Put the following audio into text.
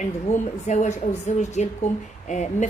عندهم زواج أو الزواج ديالكم ما.